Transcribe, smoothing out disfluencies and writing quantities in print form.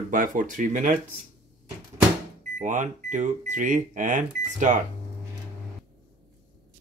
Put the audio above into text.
Goodbye for 3 minutes. 1, 2, 3 and start.